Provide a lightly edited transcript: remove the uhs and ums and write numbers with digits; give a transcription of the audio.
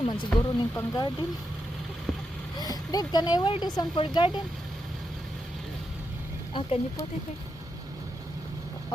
Man siguro ning pang garden. Babe, can I wear this one for garden? Ah, can you put it here?